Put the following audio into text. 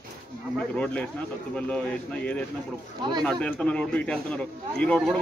మీకు రోడ్లు వేసినా, సత్తుపల్లిలో వేసినా, ఏది వేసినా ఇప్పుడు అటు వెళ్తున్న రోడ్డు, ఇటు వెళ్తున్నారు, ఈ రోడ్డు కూడా.